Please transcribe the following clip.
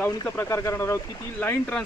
लावणीचा प्रकार करणार आहोत की ती लाईन.